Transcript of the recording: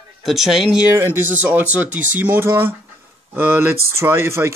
The chain here, and this is also a DC motor. Let's try if I